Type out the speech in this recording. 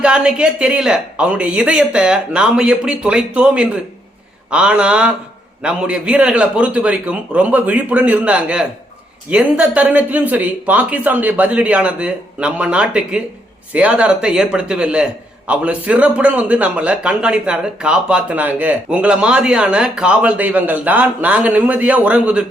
காரனுக்கே தெரியல அவனுடைய இதயத்தை நாம எப்படி துளைத்தோம் என்று. ஆனா நம்முடைய வீரர்களை பொறுத்த வரைக்கும் ரொம்ப விழிப்புடன் இருந்தாங்க. எந்த தருணத்திலும் சரி பாகிஸ்தானுடைய பதிலடியானது நம்ம நாட்டுக்கு சேதாரத்தை ஏற்படுத்தவில்லை. அவ்வளவு சிறப்புடன் வந்து நம்மளை கண்காணித்தாங்க, காப்பாத்தினாங்க. உங்களை மாதிரியான காவல் தெய்வங்கள் தான் நாங்க நிம்மதியா உறங்குவதற்கு.